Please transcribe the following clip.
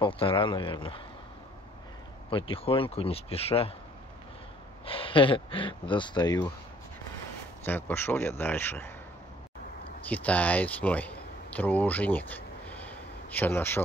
Полтора, наверное. Потихоньку, не спеша. Достаю. Так, пошел я дальше. Китаец мой, труженик. Что нашел?